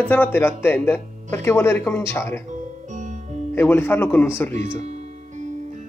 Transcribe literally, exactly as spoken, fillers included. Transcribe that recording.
Mezzanotte l'attende perché vuole ricominciare. E vuole farlo con un sorriso.